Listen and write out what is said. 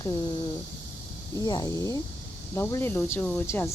이 아이 러블리 로즈지.